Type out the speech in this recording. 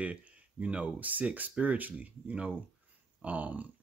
You know, sick spiritually, you know.